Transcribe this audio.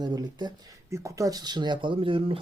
Birlikte bir kutu açılışını yapalım. Bir de ürünün.